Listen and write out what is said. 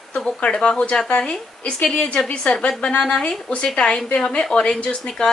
तो वो कड़वा हो जाता है। इसके लिए जब भी शरबत बनाना है उसी टाइम पे हमें ऑरेंज जूस निकाल।